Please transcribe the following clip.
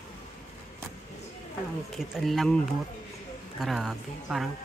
Ang cute, ang lambot. Grabe, parang